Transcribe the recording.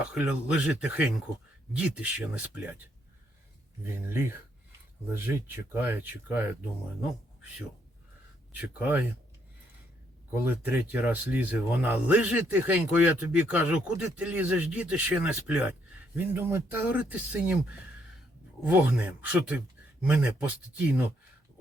Лежи тихенько, діти ще не сплять. Він ліг, лежить, чекає, чекає, думає, ну, все, чекає. Коли третій раз лізе, вона: "Лежи тихенько, я тобі кажу, куди ти лізеш, діти ще не сплять". Він думає, та гори ти синім вогнем, що ти мене постійно.